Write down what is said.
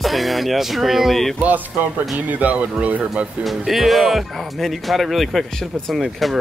thing on you before you leave. Lost phone prank. You knew that would really hurt my feelings. Yeah. Oh man, you caught it really quick. I should have put something to cover